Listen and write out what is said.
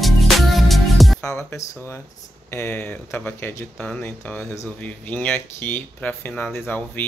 Fala, pessoas, eu tava aqui editando, então eu resolvi vir aqui pra finalizar o vídeo.